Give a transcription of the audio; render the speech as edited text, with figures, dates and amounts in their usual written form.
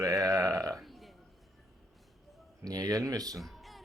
Buraya. Niye gelmiyorsun?